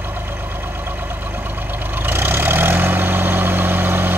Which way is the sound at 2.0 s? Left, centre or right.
Right.